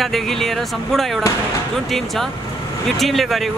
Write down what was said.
देखि लिएर सम्पूर्ण एउटा जुन टिम छ, यो टिमले गरेको।